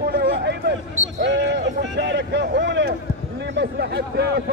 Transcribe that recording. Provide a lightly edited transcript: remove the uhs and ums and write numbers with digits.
وأيضا مشاركة أولى لمصلحة.